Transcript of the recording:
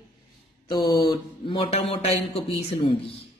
तो मोटा मोटा इनको पीस लूंगी।